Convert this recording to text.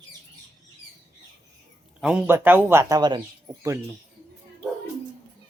હું બતાવું વાતાવરણ ઉપરનું.